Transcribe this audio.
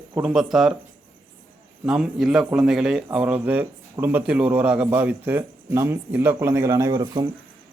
குடும்பத்தார் நம் இல்ல குழந்தைகளை அவரது குடும்பத்தில் ஒருவராக பாவித்து நம் இல்ல குழந்தைகள் அனைவருக்கும்.